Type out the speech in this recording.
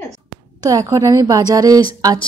তো এখন আমি বাজারে আছি।